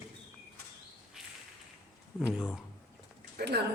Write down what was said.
જો. કેટલા?